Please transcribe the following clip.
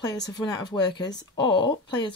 Players have run out of workers, or players